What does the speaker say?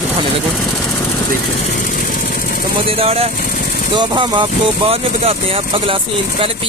खाने लगो, देखिए तो मज़ेदार है। तो अब हम आपको बाद में बताते हैं अगला सीन, पहले।